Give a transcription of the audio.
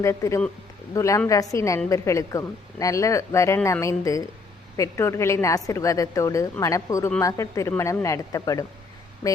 துலாம் ராசி நண்பர்களுக்கும் நல்ல வரன் அமைந்து பெற்றோர்களின் ஆசிர்வாதத்தோடு மனப்பூர்வமாக திருமணம் நடத்தப்படும்.